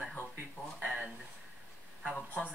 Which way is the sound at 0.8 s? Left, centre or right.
Centre.